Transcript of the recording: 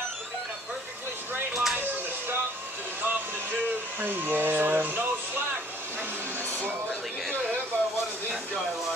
To be in a perfectly straight line from the stump to the top of the tube. Hi, So there's no slack. Must smell really good. Hit by one of these guy.